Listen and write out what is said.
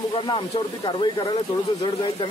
लोकांना आमच्यावरती कारवाई करायला थोडंसं जड जाईल. त्यांना.